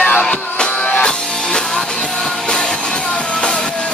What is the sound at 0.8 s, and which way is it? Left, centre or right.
Music, left.